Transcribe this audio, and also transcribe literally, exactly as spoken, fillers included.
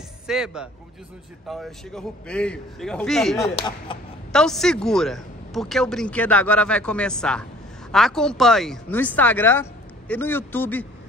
Receba. Como diz no digital, é chega rupeio. Chega rupeio. Então segura, porque o brinquedo agora vai começar. Acompanhe no Instagram e no YouTube.